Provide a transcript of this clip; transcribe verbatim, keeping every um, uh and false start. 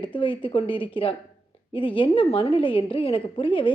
எடுத்து வைத்து கொண்டிருக்கிறான். இது என்ன மனநிலை என்று எனக்கு புரியவே.